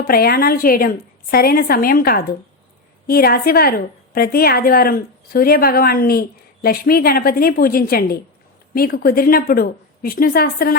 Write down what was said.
ప్రయాణాలు చేయడం సరైన సమయం కాదు. ఈ రాశివారు ప్రతి ఆదివారం సూర్యభగవాన్ని, లక్ష్మీ గణపతిని పూజించండి. మీకు కుదిరినప్పుడు విష్ణు సహస్ర.